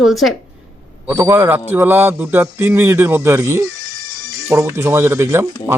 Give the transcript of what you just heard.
চলছে। গতকাল রাত্রিবেলা 2টা 3 মিনিটের মধ্যে আর কি, পরবর্তী সময় যেটা দেখলাম।